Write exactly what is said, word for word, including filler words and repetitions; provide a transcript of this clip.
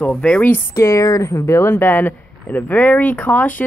So a very scared Bill and Ben and a very cautious.